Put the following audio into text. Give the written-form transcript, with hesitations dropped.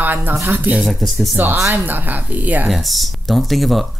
I'm not happy. There's like this dissonance. So I'm not happy. Yeah. Yes. Don't think about